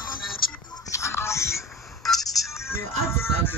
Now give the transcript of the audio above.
아직까지.